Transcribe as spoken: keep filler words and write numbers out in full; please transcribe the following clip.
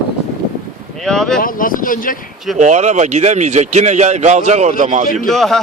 Niye abi? Nasıl dönecek? O araba gidemeyecek. Yine gel, kalacak orada mal gibi. Şimdi o.